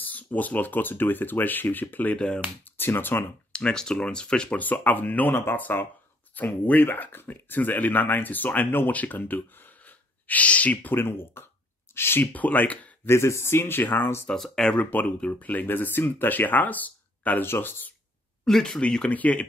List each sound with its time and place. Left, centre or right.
0.0 s speech: left
2.1 s speech: centre
2.8 s speech: left
3.5 s speech: centre
4.6 s speech: left
11.0 s speech: left
12.3 s speech: left
13.0 s speech: left
14.3 s speech: centre
14.8 s speech: left
17.5 s speech: left
18.4 s speech: centre
19.0 s speech: left